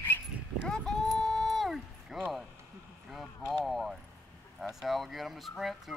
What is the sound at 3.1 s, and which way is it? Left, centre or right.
Clip-clop, centre.